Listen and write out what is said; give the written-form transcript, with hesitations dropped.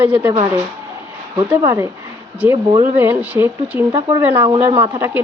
যেতে পারে, হতে পারে। যে বলবেন সে একটু চিন্তা করবেন আঙুলের মাথাটা।